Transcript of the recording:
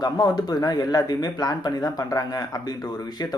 அம்மா வந்து பார்த்தீங்கன்னா எல்லாத்தையுமே பிளான் பண்ணி தான் பண்றாங்க அப்படின்ற ஒரு விஷயத்த.